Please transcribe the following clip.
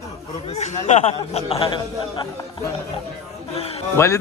Profesyonel kardeşim. Bali.